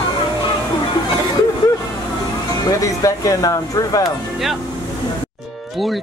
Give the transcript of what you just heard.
We had these back in Drewvale. Yep. Poul.